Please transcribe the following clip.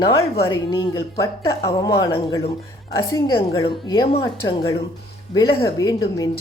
நாள் வரை நீங்கள் பட்ட அவமானங்களும் அசிங்கங்களும் ஏமாற்றங்களும் விலக வேண்டும் என்று.